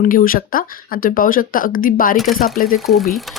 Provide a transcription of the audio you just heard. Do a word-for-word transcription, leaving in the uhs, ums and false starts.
घेऊ शकता. आणि तुम्ही पाहू शकता अगदी बारीक असं आपल्या इथे कोबी.